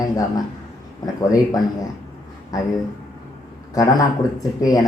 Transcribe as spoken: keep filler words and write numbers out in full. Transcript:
தயங்காமல் எனக்கு உதவி பண்ணுங்கள். அது கடனாக கொடுத்துட்டு எனக்கு.